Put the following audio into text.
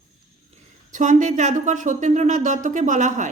ছন্দের জাদুকর সত্যেন্দ্রনাথ দত্তকে বলা হয়।